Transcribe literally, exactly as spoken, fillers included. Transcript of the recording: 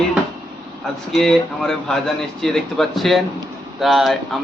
আজকে আমার ভাইজান এসছে, দেখতে পাচ্ছেন। তাই।